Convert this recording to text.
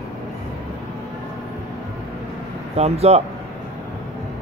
Thumbs up.